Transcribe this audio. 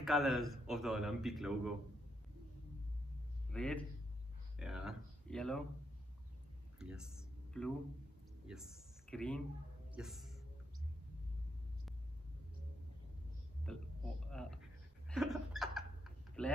Colors of the Olympic logo. Red. Yeah. Yellow. Yes. Blue. Yes. Green. Yes. Black.